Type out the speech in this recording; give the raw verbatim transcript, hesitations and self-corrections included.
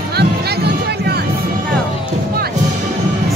Mom, can I go join Ross? No. Why?